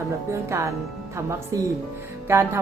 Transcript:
สำหรับเรื่องการทำวัคซีน การทำ